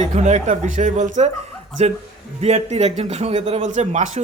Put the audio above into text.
কোনো একটা বিষয় বলছে যে বিআরটির একজন কর্মকর্তারা বলছে মাসুদ।